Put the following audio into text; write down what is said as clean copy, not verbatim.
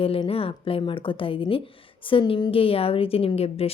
Apply ಮಾಡ್ಕೋತಾ ಇದ್ದೀನಿ. So ನಿಮಗೆ ಯಾವ ರೀತಿ ನಿಮಗೆ ಬ್ರಷ್.